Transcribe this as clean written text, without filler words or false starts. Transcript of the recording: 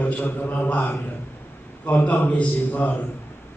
าวชนก็มาว่าเนี่ย ก็ต้องมีศีลข้อหนึ่ง